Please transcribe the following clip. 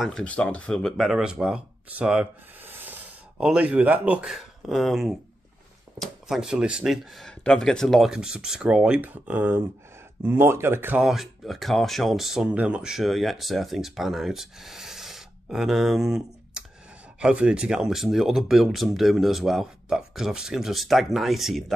Thankfully, I'm starting to feel a bit better as well. So I'll leave you with that look. Thanks for listening. Don't forget to like and subscribe. Might get a car show on Sunday. I'm not sure yet. See how things pan out. And hopefully to get on with some of the other builds I'm doing as well. Because I've seemed to have stagnated.